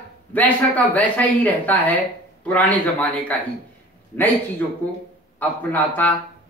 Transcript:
वैसा का वैसा ही रहता है, पुराने जमाने का ही, नई चीजों को अपनाता।